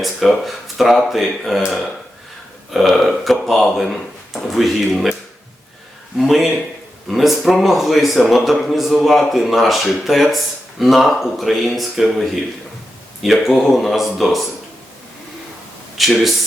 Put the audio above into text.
Втрати копалин вугільних. Ми не спромоглися модернізувати наші ТЕЦ на українське вугілля, якого у нас досить. Через